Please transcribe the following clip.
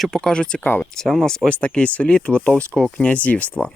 Що покажу цікаве. Це у нас ось такий солід Литовського князівства.